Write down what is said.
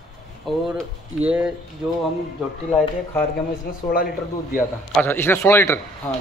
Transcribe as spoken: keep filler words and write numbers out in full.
और ये जो हम झोटी लाए थे खार के में, इसने सोलह लीटर दूध दिया था। अच्छा, इसने सोलह लीटर। हाँ।